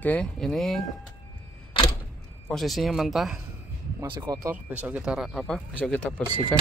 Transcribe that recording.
Oke, ini posisinya mentah, masih kotor. Besok kita bersihkan.